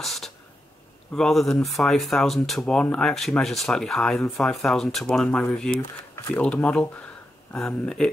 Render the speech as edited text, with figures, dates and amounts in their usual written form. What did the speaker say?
Rather than 5,000 to 1, I actually measured slightly higher than 5,000 to 1 in my review of the older model.